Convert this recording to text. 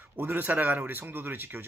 오늘을 살아가는 우리 성도들을 지켜주시고.